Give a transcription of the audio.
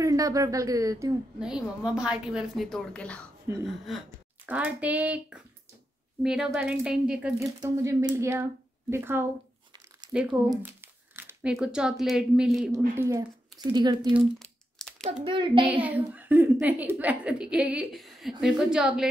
ठंडा बर्फ डाल के दे देती हूँ। नहीं मम्मा, बाहर की बर्फ नहीं तोड़ के ला। कार्तिक, मेरा वैलेंटाइन डे का गिफ्ट तो मुझे मिल गया, दिखाओ। देखो मेरे को चॉकलेट मिली, उल्टी है, सीधी करती हूँ। तब भी उल्टा ही है। नहीं वैसे दिखेगी। मेरे को चॉकलेट।